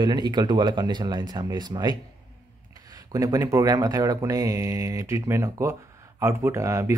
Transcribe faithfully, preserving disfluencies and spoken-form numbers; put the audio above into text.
जहिले पनि equal टुवाला condition लाइन्छ हाम्रो यसमा है। कुनै पनि प्रोग्राम अथवा एउटा कुनै ट्रिटमेन्टको आउटपुट।